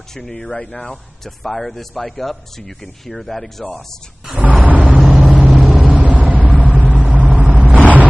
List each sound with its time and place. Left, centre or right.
0.1 s speech: centre
1.2 s speech: centre
4.4 s a sound: right
5.3 s vehicle: right